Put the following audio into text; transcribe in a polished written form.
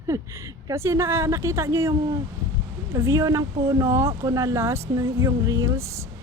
Kasi nakita nyo yung view ng puno ko na last, yung reels.